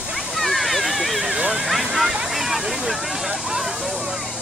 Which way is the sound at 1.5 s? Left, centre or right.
Centre.